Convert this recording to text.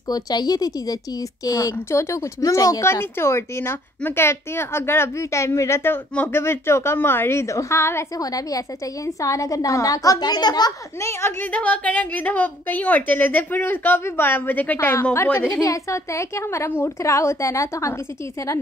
को चाहिए थी चीज़ें, चीज़ केक, जो जो कुछ भी चाहिए मैं मौका था। नहीं छोड़ती ना, मैं कहती हूँ अगर अभी टाइम मिला तो मौके पे चौका मार ही दो। हाँ, वैसे होना भी ऐसा चाहिए, इंसान अगर ना ना करता रहे ना। अगली दफा नहीं, अगली दफा करें, अगली दफा कहीं और चले जाए, फिर उसका भी 12 बजे का टाइम ऑफ हो और कभी कभी जाए। ऐसा होता है कि हमारा मूड खराब होता है ना, तो हम किसी चीज़ से ना।